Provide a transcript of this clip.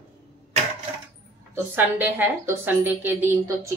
तो संडे है, तो संडे के दिन तो।